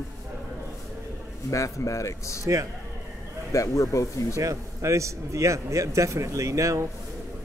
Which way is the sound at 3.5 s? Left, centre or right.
Left.